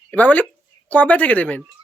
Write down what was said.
এবার বলি কবে থেকে দেবেন?